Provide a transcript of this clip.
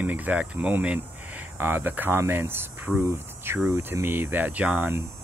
Exact moment, the comments proved true to me that John